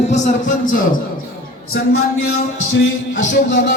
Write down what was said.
उपसरपंच सन्मान्य श्री अशोक दादा.